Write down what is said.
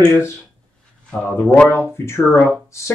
It is the Royal Futura